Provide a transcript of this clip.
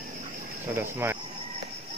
So that's my.